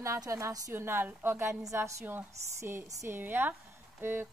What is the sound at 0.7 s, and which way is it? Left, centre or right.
A woman's voice, right.